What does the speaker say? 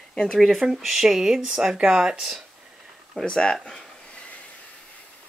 In three different shades. I've got, what is that?